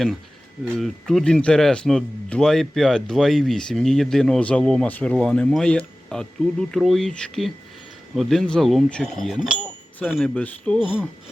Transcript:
Тут інтересно, 2,5, 2,8. Ні єдиного залома сверла немає, а тут у троєчки один заломчик є. Ну, це не без того.